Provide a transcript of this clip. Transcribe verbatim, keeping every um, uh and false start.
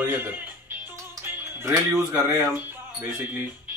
इधर drill use कर रहे हैं हम बेसिकली।